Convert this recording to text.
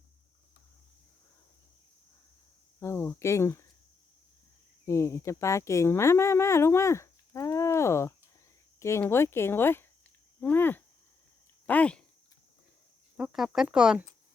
โอ้เก่ง นี่จำปาเก่งมามามาลงมาโอ้ เก่งเว้ยเก่งเว้ย ลงมา ไป เรากลับกันก่อน